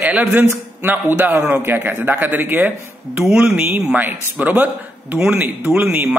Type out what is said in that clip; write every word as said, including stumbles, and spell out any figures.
એલર્જન્સના ઉદાહરણો ક્યાં ક્યાં છે? દાખલા તરીકે ધૂળની માઇટ્સ, બરોબર? ધૂળની ધૂળની.